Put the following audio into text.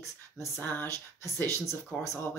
Massage, positions, of course, always.